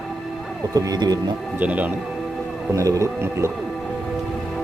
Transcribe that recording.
ഒക്കെ വീതി വരുന്ന ജനലാണ് ഇപ്പോൾ നിലവിൽ നമുക്കുള്ളത്.